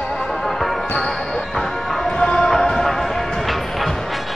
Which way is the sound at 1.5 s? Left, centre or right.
Centre.